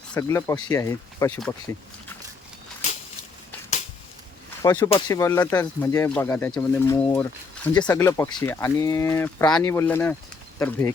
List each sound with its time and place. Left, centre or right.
0.1 s speech: centre
4.6 s speech: centre